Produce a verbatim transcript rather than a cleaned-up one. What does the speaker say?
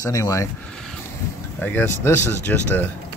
Anyway, I guess this is just a